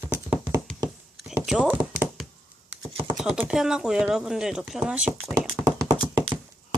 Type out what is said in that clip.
됐죠? 저도 편하고 여러분들도 편하실 거예요.